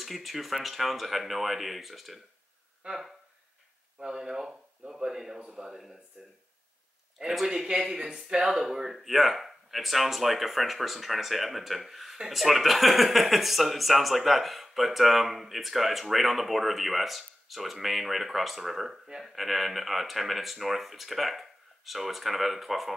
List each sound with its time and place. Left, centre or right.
0.0 s speech: centre
2.8 s a man's voice: right
4.0 s speech: centre
6.2 s speech: right
7.4 s a man's voice: centre